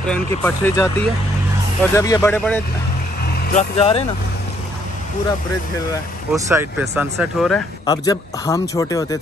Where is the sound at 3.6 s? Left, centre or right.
Left.